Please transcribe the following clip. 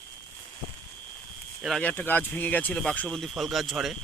এর আগে একটা গাছ ভেঙে গেছিলো, বাক্সবন্দি ফল গাছ ঝড়ে।